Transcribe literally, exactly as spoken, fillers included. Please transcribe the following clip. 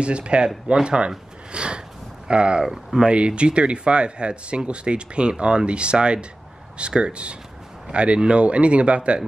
This pad one time. Uh, my G thirty-five had single stage paint on the side skirts. I didn't know anything about that.